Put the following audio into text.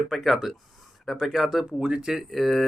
ഡപ്പയ്ക്കകത്ത് പൂജിച്ച്.